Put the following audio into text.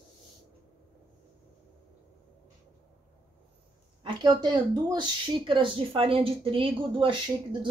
Aqui eu tenho 2 xícaras de farinha de trigo, 2 xícaras de